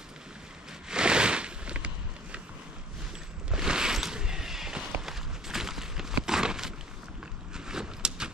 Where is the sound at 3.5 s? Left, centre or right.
Centre.